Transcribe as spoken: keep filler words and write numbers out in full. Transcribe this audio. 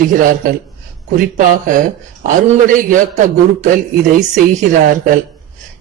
வருகிறார்கள். குறிப்பாக அருங்கொடை இயக்க குருக்கள் இதை செய்கிறார்கள்.